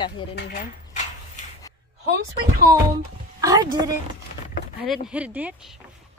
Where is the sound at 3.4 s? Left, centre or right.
Centre.